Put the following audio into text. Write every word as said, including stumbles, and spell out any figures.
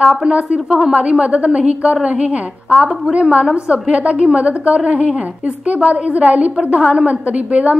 आप न सिर्फ हमारी मदद नहीं कर रहे हैं, आप पूरे मानव सभ्यता की मदद कर रहे हैं। इसके बाद इजरायली प्रधानमंत्री बेंजामिन।